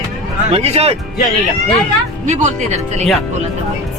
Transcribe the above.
मंगेश या या या. मी बोलते जरा, चला. या. बोला तर.